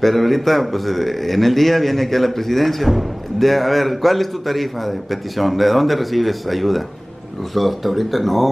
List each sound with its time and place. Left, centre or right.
0.0 s a man's voice: centre